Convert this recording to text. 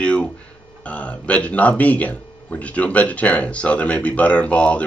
Do not vegan. We're just doing vegetarian. So there may be butter involved. There